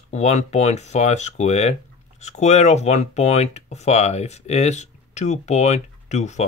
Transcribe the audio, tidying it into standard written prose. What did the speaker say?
1.5 square. Square of 1.5 is 2.25.